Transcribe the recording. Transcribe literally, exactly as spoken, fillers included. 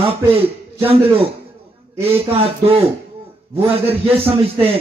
पे चंद लोग, एक आध दो, वो अगर ये समझते हैं।